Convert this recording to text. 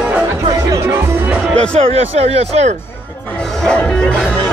Yes, sir. Yes, sir. Yes, sir.